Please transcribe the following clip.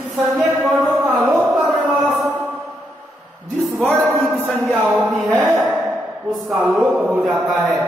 संज्ञक वर्णों का लोप करने वाला शब्द, जिस वर्ण की संज्ञा होती है उसका लोप हो जाता है।